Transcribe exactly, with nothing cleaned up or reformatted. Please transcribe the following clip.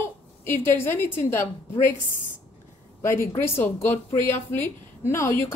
If there is anything that breaks by the grace of God prayerfully, now you can.